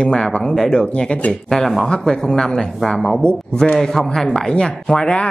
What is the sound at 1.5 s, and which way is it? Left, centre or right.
Speech, centre.